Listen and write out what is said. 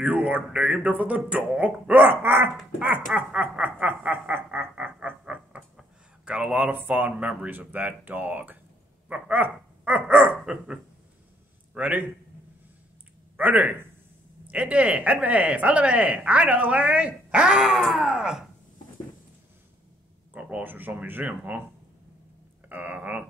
You are named after the dog? Got a lot of fond memories of that dog. Ready? Ready! Indy, Henry, follow me! I know the way! Ah! Got lost in some museum, huh? Uh-huh.